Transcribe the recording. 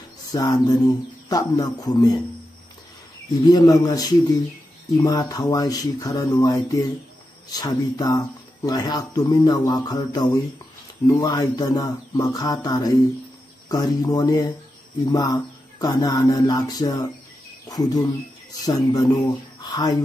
ꯆꯥꯟꯗꯅꯤ ꯇꯞꯅ ꯈꯨꯝꯃꯦ, "ꯏꯕꯦꯝꯃ, ꯉꯁꯤꯗꯤ ꯏꯃꯥ ꯊꯋꯥꯏꯁꯤ ꯈꯔ ꯅꯨꯡꯉꯥꯏꯇꯦ꯫" ꯁꯕꯤꯇꯥ ꯉꯥꯏꯍꯥꯛ ꯇꯨꯃꯤꯟꯅ ꯋꯥꯈꯜ ꯇꯧꯏ꯫ ꯅꯨꯡꯉꯥꯏꯇꯅ ꯃꯈꯥ ꯇꯥꯔꯛꯏ, "ꯀꯔꯤꯅꯣꯅꯦ ꯏꯃꯥ, ꯀꯅꯥꯅ ꯂꯥꯛꯆ ꯈꯨꯗꯨꯝ ꯆꯟꯕꯅꯣ ꯍꯥꯏꯌꯨ꯫